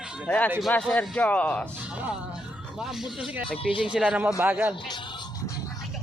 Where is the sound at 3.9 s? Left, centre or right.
Centre.